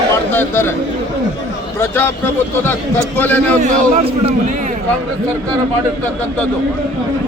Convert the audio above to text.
ಮಾಡ್ತಾ ಇದ್ದಾರೆ. ಪ್ರಜಾಪ್ರಭುತ್ವದ ಕಗ್ಗೊಲೆನೇ ಕಾಂಗ್ರೆಸ್ ಸರ್ಕಾರ ಮಾಡಿರ್ತಕ್ಕಂಥದ್ದು.